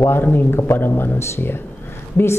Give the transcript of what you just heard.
Warning kepada manusia. Bisa.